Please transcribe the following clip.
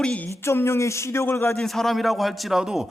2.0의 시력을 가진 사람이라고 할지라도